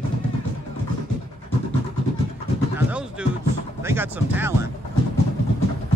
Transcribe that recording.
Now those dudes, they got some talent.